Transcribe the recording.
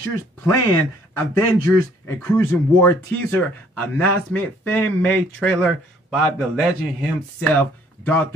Planned Avengers Incursion War teaser announcement fan-made trailer by the legend himself, Dr.